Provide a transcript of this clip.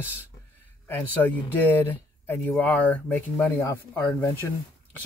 And so you did, and you are making money off our invention.